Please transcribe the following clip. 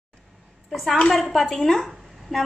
இப்போ சாம்பாருக்கு பார்த்தீங்கன்னா நான்